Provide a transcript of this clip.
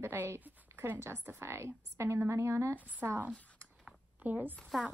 But I couldn't justify spending the money on it. So there's that.